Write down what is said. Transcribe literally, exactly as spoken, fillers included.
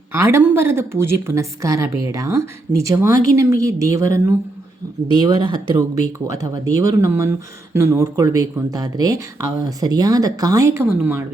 ಆಡಂಬರದ ಪೂಜೆ ಪುನಸ್ಕಾರ ಬೇಡ. ನಿಜವಾಗಿ ನಮಗೆ ದೇವರನ್ನು ದೇವರ ಹತ್ತಿರ ಹೋಗಬೇಕು ಅಥವಾ ದೇವರು ನಮ್ಮನ್ನು ನೋಡಿಕೊಳ್ಬೇಕು ಅಂತಾದರೆ ಸರಿಯಾದ ಕಾಯಕವನ್ನು ಮಾಡಬೇಕು.